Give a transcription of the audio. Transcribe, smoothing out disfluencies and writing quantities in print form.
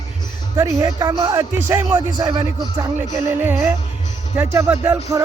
तर हे कामं अतिशय मोदी साहेबांनी खूप चांगले केलेले आहे, त्याच्याबद्दल खरं.